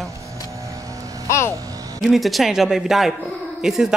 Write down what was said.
Hey. You need to change your baby diaper. It's his